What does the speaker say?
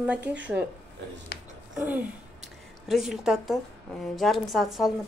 Мынакей, ушу результаты, жарым саат салынып.